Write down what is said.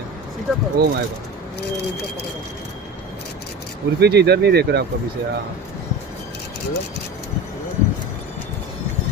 Oh my God. Urfi जी इधर नहीं देख रहे आप कभी से। हाँ।